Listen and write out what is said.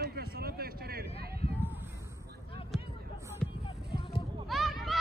Ugrasz a labda és cserélünk.